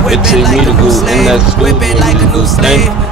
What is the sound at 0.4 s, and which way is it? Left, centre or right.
Speech, centre.